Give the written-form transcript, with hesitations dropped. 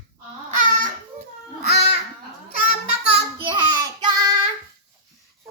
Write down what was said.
아, 아, 걷기 해줘.